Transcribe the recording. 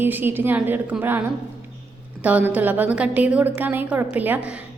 ഈ ഷീറ്റ് ഞാണ്ട് കിടക്കുമ്പോഴാണ് തോന്നത്തുള്ളൂ. അപ്പോൾ അത് കട്ട് ചെയ്ത് കൊടുക്കുകയാണെങ്കിൽ കുഴപ്പമില്ല.